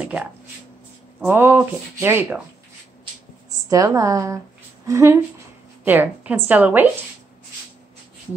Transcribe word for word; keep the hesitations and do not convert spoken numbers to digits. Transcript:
The cat. Okay, there you go. Stella. There. Can Stella wait?